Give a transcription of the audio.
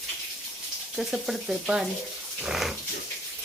कसं पडतंय पाणी.